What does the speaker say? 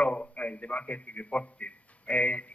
The market will be positive.